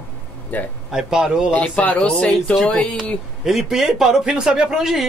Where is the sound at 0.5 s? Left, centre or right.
Left.